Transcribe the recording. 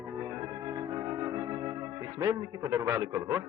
Письменники подарували колгосп.